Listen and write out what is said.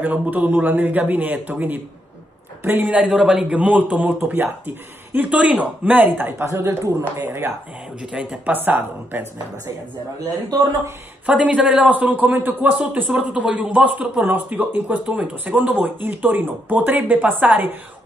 Abbiano buttato nulla nel gabinetto, quindi preliminari d'Europa League molto molto piatti. Il Torino merita il passaggio del turno e raga, oggettivamente è passato, non penso da 6-0 al ritorno. Fatemi sapere la vostra in un commento qua sotto e soprattutto voglio un vostro pronostico in questo momento. Secondo voi il Torino potrebbe passare?